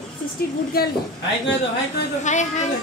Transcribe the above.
সৃষ্টি good girl. High করে দাও, হাই করে দাও। Hi hi.